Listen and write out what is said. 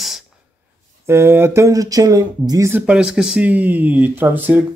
Até onde eu tinha visto, parece que esse travesseiro.